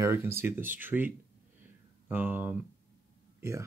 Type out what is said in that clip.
Here you can see the street. Yeah.